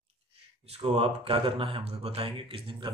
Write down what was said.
इसको आप क्या करना है हम बताएंगे, किस दिन करना।